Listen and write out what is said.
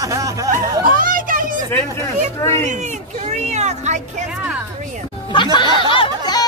Oh my God! Send your screens. In Korean. I can't speak Korean.